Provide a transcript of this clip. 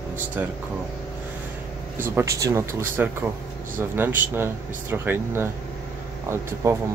Lusterko. I zobaczcie na to lusterko zewnętrzne, jest trochę inne, ale typowo.